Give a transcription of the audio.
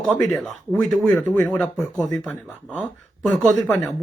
ကိးဘ့ၣ်ဒဲးလီၤ. ဝ့ၢ်တဝ့ၢ်ဒီးတဝ့ၢ်န့ၣ် အိၣ်ဝဲဒၣ်ပၢၤကီၢ်သ့ၣ်တဖၣ်န့ၣ်လီၤ. ပၢၤကီၢ်သ့ၣ်တဖၣ်န့ၣ် အမူ